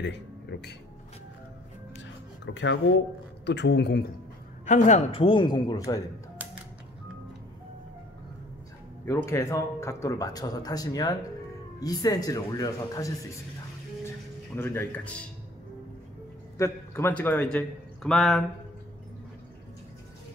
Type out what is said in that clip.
이렇게. 자, 그렇게 하고 또 좋은 공구, 항상 좋은 공구를 써야 됩니다. 자, 이렇게 해서 각도를 맞춰서 타시면 2cm를 올려서 타실 수 있습니다. 자, 오늘은 여기까지. 끝. 그만 찍어요 이제. 그만.